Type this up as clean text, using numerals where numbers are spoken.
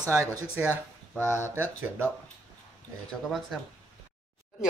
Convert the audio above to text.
Size của chiếc xe và test chuyển động để cho các bác xem.